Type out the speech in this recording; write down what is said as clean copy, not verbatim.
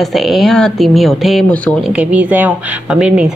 Sẽ tìm hiểu thêm một số những cái video mà bên mình.